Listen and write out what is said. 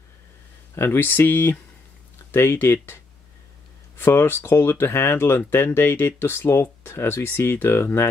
And we see they did first color the handle and then they did the slot, as we see the